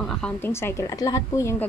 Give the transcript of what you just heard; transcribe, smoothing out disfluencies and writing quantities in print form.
Accounting cycle at lahat po yan.